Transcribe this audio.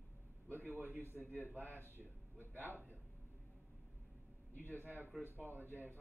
Look at what Houston did last year without him. You just have Chris Paul and James